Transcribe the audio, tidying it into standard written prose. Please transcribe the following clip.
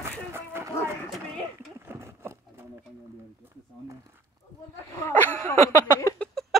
They were lying to me. I don't know if I'm going to be able to get this on there. Linda, come out and show me.